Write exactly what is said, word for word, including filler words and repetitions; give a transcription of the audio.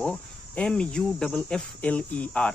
M U double F L E R.